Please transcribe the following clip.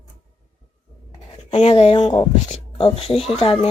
만약에 이런 거 없으시다면.